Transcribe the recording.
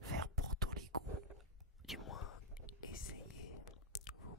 Faire pour tous les goûts, du moins essayer. Vous.